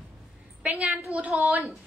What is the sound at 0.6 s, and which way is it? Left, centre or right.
Speech, right.